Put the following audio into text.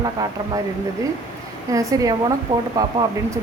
காட்டுற மாதிரி இருந்தது. சரி, உனக்கு போட்டு பார்ப்போம் அப்படின்னு சொல்லி.